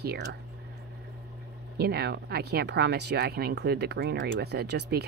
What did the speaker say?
here. You know, I can't promise you I can include the greenery with it just because.